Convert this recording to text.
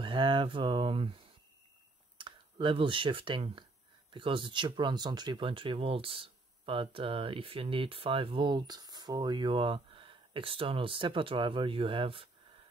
Have level shifting because the chip runs on 3.3 volts, but if you need 5 volt for your external stepper driver, you have